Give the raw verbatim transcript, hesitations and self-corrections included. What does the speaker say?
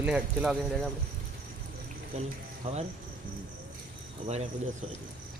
એટલે કેટલા વાગે હેડ્યા આપણે? સવારે સવારે આપણે દસ વાગે.